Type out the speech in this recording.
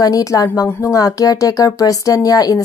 Ghani tlan hmang hnunga caretaker president nia.